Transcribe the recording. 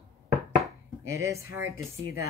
It is hard to see the